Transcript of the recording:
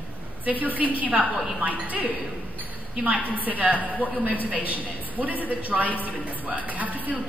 So if you're thinking about what you might do, you might consider what your motivation is. What is it that drives you in this work? You have to feel